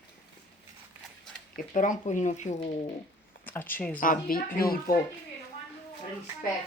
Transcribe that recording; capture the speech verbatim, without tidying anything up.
Che però è un pochino più Acceso. ah, vi- vivo rispetto.